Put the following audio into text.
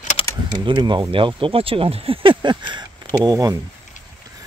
누님하고 내하고 똑같이 가네. 폰.